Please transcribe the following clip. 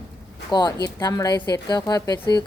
ก่ออิฐทำอะไรเสร็จก็ค่อยไปซื้อ